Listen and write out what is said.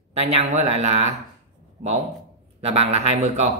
Ta nhân với lại là 4 là bằng là 20 con.